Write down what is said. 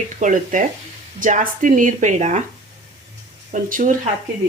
ಇಟ್ಕೊಳ್ಳುತ್ತೆ. ಜಾಸ್ತಿ ನೀರು ಬೇಡ, ಒಂಚೂರು ಹಾಕಿದ್ದೀನಿ.